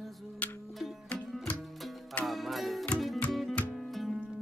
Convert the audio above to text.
Ah, Mali.